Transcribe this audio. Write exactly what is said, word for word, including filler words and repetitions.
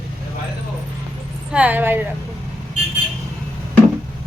হ্যাঁ, বাইরে রাখো।